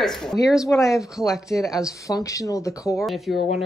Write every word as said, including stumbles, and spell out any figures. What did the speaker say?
Here's what I have collected as functional decor. And if you were wondering